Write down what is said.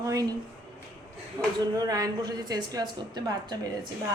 হয়নি, ওই জন্য রায়ন বসেছে চেস ক্লাস করতে, ভাতটা বেড়েছে।